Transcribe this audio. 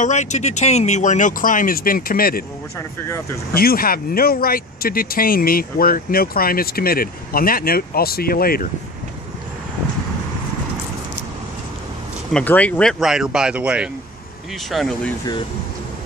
Right to detain me where no crime has been committed. Well, we're trying to figure out if there's a crime. You have no right to detain me where no crime is committed. On that note, I'll see you later. I'm a great writ writer, by the way. And he's trying to leave here.